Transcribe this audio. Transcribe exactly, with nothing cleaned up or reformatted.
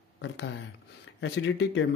करता है। एसिडिटी के।